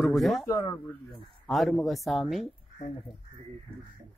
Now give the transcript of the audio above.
Arumugasamy.